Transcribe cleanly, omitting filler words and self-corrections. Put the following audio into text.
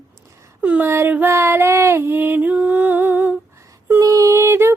మరువలేను నీదు.